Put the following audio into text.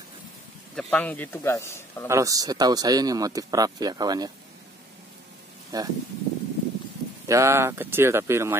Jepang gitu guys. Kalau saya tahu saya ini motif rap ya kawan ya. Ya kecil tapi lumayan.